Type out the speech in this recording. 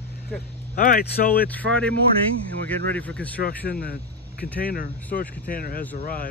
Good. All right, so it's Friday morning and we're getting ready for construction. The container, storage container has arrived.